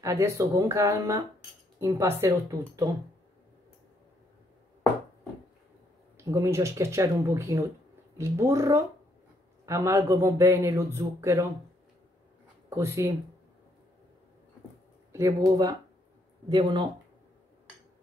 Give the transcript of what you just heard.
Adesso con calma impasterò tutto. Incomincio a schiacciare un pochino il burro, amalgamo bene lo zucchero, così le uova devono